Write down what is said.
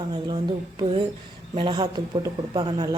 இதில் வந்து உப்பு மிளகாத்தூள் போட்டு கொடுப்பாங்க, நல்லா.